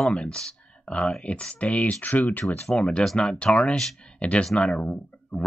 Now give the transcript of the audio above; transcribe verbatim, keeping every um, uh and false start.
Elements. Uh, it stays true to its form. It does not tarnish. It does not erode.